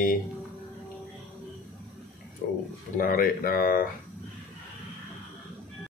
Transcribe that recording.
Oh, menarik dah.